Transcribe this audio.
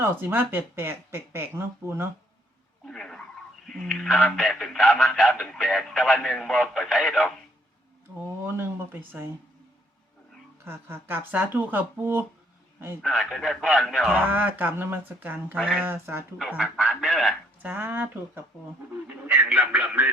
ออกสิมาแปลกๆแปลกๆเนาะปู่เนาะ อืม 5 8 เป็น 3 5 3 เป็น 8แต่ว่าหนึ่งบ่ไปใช้ดอก โอ้หนึ่งบ่ไปใส่ค่ะค่ะกราบสาธุค่ะปู่ให้ น่าจะได้ก้อนเนี่ยออก ค่ะกราบนมัสการค่ะ สาธุ โชค ค่ะ หาเด้อ สาธุค่ะปู่ แห้งลำลำเลย